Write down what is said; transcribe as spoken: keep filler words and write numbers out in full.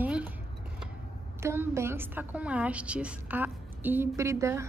Também está com hastes a híbrida.